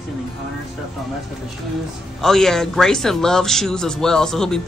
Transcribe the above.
And Connor and stuff don't mess with the shoes. Oh yeah, Grayson loves shoes as well, so he'll be